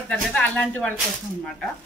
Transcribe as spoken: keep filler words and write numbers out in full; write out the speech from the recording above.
కదా, అలాంటి వాళ్ళ కోసం అనమాట.